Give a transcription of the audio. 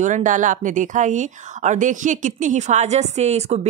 जोरन डाला, आपने देखा ही। और देखिए कितनी हिफाजत से इसको।